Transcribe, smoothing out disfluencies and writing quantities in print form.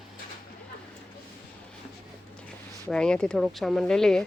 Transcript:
હવે અહીંયાથી થોડોક સામાન લઈ લઈએ.